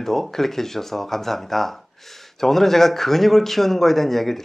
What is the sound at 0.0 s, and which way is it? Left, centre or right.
Speech, centre.